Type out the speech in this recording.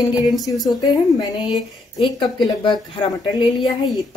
Ingredients use होते हैं। मैंने ये 1 कप के लगभग हरा मटर ले लिया है। ये।